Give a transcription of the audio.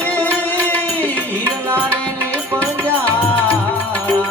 હીરલા રે પંજારા.